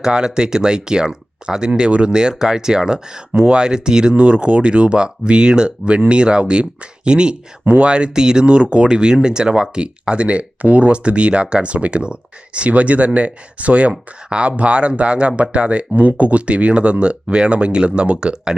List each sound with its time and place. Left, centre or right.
0.0 s speech: centre
4.1 s speech: right